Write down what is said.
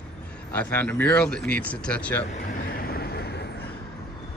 I found a mural that needs to touch up.